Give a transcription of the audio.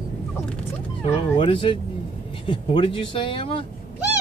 So what is it? What did you say, Emma?